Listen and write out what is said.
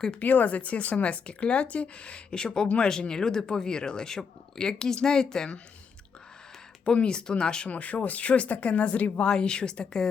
Кипіла за ці смски кляті, і щоб обмежені люди повірили, щоб якісь, знаєте, по місту нашому щось таке назріває, щось таке.